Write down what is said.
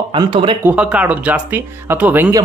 ಅಂಥವರೇ ಕುಹಕ ಆಡೋದು ಜಾಸ್ತಿ ಅಥವಾ ವ್ಯಂಗ್ಯ.